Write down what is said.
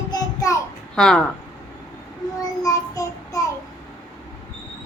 हां.